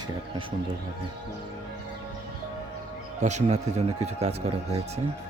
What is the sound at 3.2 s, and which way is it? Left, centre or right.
Speech, right.